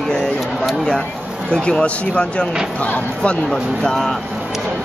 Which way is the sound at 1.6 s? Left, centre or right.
Left.